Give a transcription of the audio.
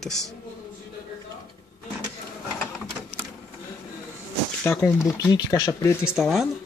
Tá com um buquinho aqui, caixa preta instalado.